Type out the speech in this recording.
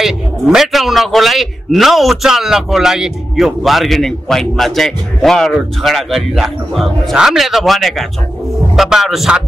मेटाउनको लागि, नउचाल्नको लागि यो बार्गेनिङ पोइन्टमा चाहिँ उहाँहरू झगडा गरिराख्नु भएको छ। हामीले त भनेका छौँ, तपाईँहरू साथ।